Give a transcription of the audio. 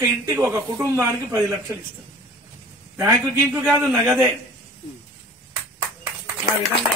ఇంటికి ఒక కుటుంబానికి 10 లక్షలు ఇస్తారు. బ్యాంకు గింకు కాదు, నగదే. ఆ విధంగా.